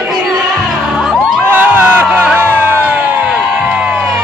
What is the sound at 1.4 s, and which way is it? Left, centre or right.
Crowd, right.